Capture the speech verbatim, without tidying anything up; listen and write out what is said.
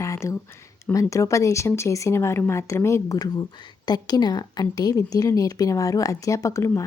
రాదు. మంత్రోపదేశం చేసిన వారు మాత్రమే గురువు. తక్కిన అంటే విద్యలు నేర్పిన వారు అధ్యాపకులు.